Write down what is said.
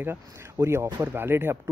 और ये offer valid है अप टू।